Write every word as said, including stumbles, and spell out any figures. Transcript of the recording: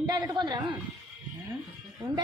ಉಂಡ್ಯಾಗ ಇಟ್ಕೊಂಡ್ರ ಉಂಡೆ.